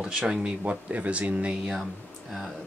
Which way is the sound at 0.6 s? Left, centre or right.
Right.